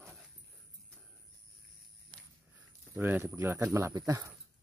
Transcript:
Tuloy natin paglalakad, malapit na.